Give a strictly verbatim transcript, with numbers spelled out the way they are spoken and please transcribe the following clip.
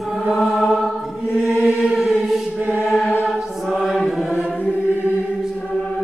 Ja, ewig währt seine Güte.